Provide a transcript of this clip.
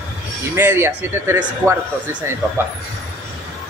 Y media, 7 3/4, dice mi papá.